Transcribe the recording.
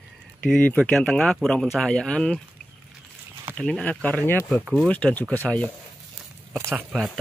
Di bagian tengah kurang pencahayaan. Padahal ini akarnya bagus dan juga sayap pecah batang.